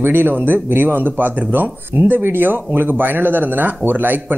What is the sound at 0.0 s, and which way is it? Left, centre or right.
Speech, right.